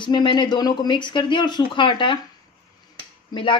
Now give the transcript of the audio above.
इसमें मैंने दोनों को मिक्स कर दिया और सूखा आटा मिला।